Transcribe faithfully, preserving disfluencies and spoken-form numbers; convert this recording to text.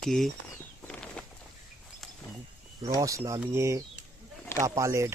কে রস নামিয়ে টাপালে।